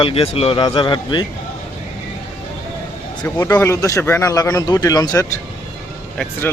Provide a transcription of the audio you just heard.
গিয়েছিল রাজারহাট বি। আজকে পটুয়াখালীর উদ্দেশ্যে ব্যানার লাগানো দুটি লঞ্চের, এক সিরিয়াল।